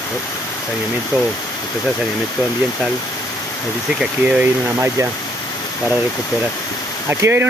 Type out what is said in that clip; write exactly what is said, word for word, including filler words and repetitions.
Saneamiento, empresa de saneamiento ambiental, nos dice que aquí debe ir una malla para recuperar. Aquí debe ir.